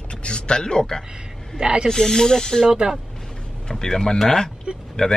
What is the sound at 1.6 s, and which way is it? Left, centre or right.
Speech, right.